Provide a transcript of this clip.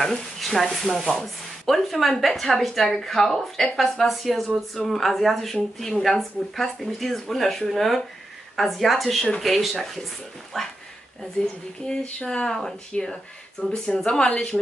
Ich schneide es mal raus. Und für mein Bett habe ich da gekauft etwas, was hier so zum asiatischen Theme ganz gut passt, nämlich dieses wunderschöne asiatische Geisha-Kissen. Da seht ihr die Geisha und hier so ein bisschen sommerlich.